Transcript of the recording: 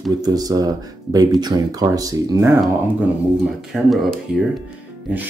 With this Babytrean car seat. Now I'm gonna move my camera up here and